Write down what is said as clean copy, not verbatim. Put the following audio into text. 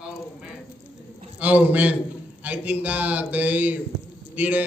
Oh man. I think that they didn't.